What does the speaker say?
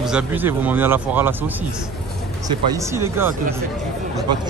Vous abusez, vous m'emmenez à la foire à la saucisse. C'est pas ici, les gars, que je.